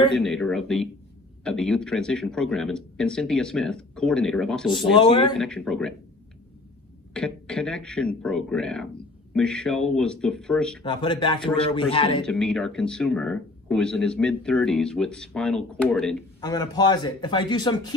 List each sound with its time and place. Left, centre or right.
0.1 s speech: centre
4.9 s a man's voice: centre
5.4 s speech: centre
7.2 s speech: centre
10.8 s a man's voice: centre
12.3 s a man's voice: centre